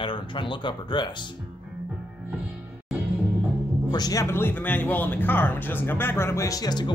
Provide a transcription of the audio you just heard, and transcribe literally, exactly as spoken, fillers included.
At her and trying to look up her dress. Of course, she happened to leave Emmanuel in the car, and when she doesn't come back right away, she has to go.